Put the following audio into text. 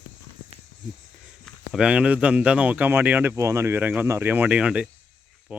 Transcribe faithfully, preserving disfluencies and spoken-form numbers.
അപ്പോൾ അങ്ങനെ ഇത് എന്താ നോക്കാൻ വേണ്ടിയാണ്ട് പോകുന്നതാണ്, വിവരങ്ങളൊന്നും അറിയാൻ വേണ്ടിയാണ്ട്.